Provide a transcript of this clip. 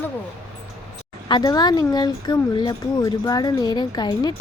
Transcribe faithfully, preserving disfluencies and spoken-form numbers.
പോകും. അഥവാ നിങ്ങൾക്ക് മുല്ലപ്പൂ ഒരുപാട് നേരം കഴിഞ്ഞിട്ട്.